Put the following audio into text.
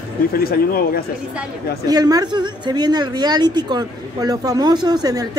Muy feliz año nuevo, gracias. Feliz año. Gracias. Y el marzo se viene el reality con los famosos en el